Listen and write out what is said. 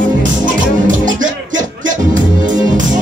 Yeah.